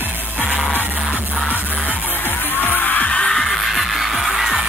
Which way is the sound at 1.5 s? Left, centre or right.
Left.